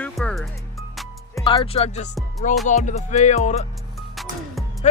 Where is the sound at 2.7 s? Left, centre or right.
Left.